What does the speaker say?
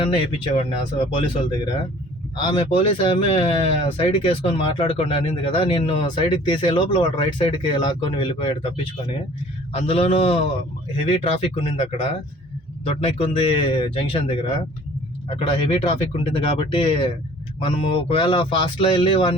వేయించేవాడిని అసలు పోలీసు వాళ్ళ దగ్గర. ఆమె పోలీస్ ఆమె సైడ్కి వేసుకొని మాట్లాడుకోండి అనింది కదా, నేను సైడ్కి తీసే లోపల వాడు రైట్ సైడ్కి లాక్కొని వెళ్ళిపోయాడు తప్పించుకొని. అందులోనూ హెవీ ట్రాఫిక్ ఉన్నింది అక్కడ, దొడ్డనెక్కుంది జంక్షన్ దగ్గర. అక్కడ హెవీ ట్రాఫిక్ ఉంటుంది కాబట్టి మనము ఒకవేళ ఫాస్ట్లో వెళ్ళి వాడిని.